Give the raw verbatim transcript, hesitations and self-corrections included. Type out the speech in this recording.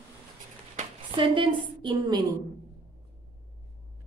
Sentence in many.